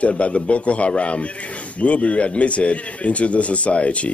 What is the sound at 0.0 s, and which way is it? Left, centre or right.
A man's voice, left.